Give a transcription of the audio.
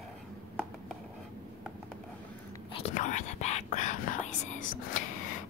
Ignore the background noises.